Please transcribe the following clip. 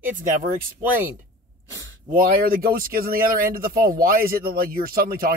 It's never explained. Why are the ghost kids on the other end of the phone? Why is it that, like, you're suddenly talking